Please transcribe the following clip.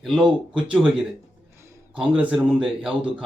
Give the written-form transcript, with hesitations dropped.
ಎಲ್ಲವೂ ಕೊಚ್ಚಿ ಹೋಗಿದೆ. ಕಾಂಗ್ರೆಸ್ಸಿನ ಮುಂದೆ ಯಾವುದು.